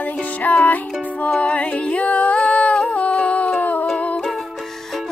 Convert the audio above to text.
They shine for you.